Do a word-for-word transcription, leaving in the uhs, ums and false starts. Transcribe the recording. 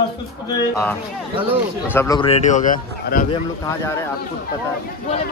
हाँ तो सब लोग रेडी हो गए। अरे अभी हम लोग कहाँ जा रहे हैं आपको तो पता है।